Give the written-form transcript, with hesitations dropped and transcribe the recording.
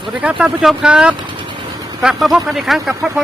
สวัสดีครับท่านผู้ชมครับ กลับมาพบกันอีกครั้งกับครอบครัว